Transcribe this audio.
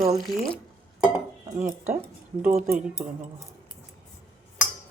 জল দিয়ে আমি একটা ডো তৈরি করে নেব।